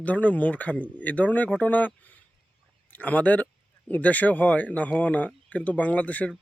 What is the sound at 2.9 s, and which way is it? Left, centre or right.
Speech, left.